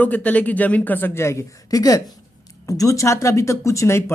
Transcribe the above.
के तले की जमीन खसक जाएगी, ठीक है। जो छात्र अभी तक कुछ नहीं पढ़।